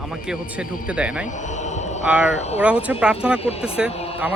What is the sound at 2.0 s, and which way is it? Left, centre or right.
Speech, centre.